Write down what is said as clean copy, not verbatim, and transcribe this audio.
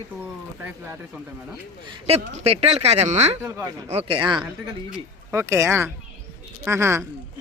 Two types batteries ఉంటాయి madam. అంటే petrol కాదమ్మా? పెట్రోల్ కాదు. Okay. Electrical EV. Okay. ఆహా.